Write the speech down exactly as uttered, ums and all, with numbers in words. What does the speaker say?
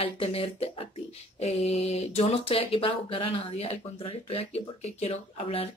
Al tenerte a ti. Eh, yo no estoy aquí para juzgar a nadie, al contrario, estoy aquí porque quiero hablar.